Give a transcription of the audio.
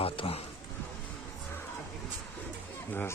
Багато. Да.